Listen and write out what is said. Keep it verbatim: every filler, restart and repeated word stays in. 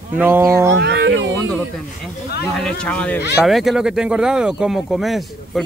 No. Qué hondo lo tenés. No se le echaba de ver. ¿Sabés qué es lo que te ha engordado? ¿Cómo comes? Porque